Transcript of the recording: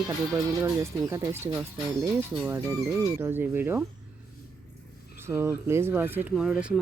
కట్టెల పొయ్యి మీద కూడా చేస్తే ఇంకా టేస్టీగా వస్తాయండి. సో అదండి ఈరోజు ఈ video. So please watch it more videos.